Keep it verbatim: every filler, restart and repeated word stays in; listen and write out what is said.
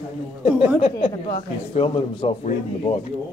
The what? The book. He's filming himself reading the book.